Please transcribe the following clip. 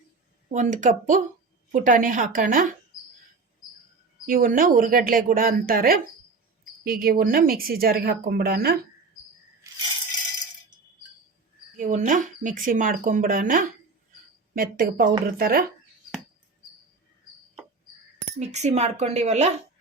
1 ಕಪ್ಪು ಪುಟಾಣಿ ಹಾಕೋಣ. ಇವನ್ನ ಹುರ್ಗಡ್ಲೆ ಕೂಡ ಅಂತಾರೆ. ಈಗ ಇವನ್ನ ಮಿಕ್ಸಿ ಜಾರಿಗೆ ಹಾಕ್ಕೊಂಬಿಡೋಣ. ಇವನ್ನ ಮಿಕ್ಸಿ ಮಾಡ್ಕೊಂಬಿಡೋಣ ಮೆತ್ತಗೆ ಪೌಡ್ರ್ ಥರ. ಮಿಕ್ಸಿ ಮಾಡ್ಕೊಂಡಿವಲ್ಲ.